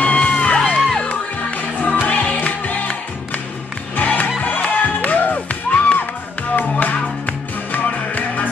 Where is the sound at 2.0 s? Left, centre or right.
Left.